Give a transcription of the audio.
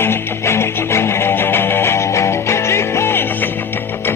Magic Bus.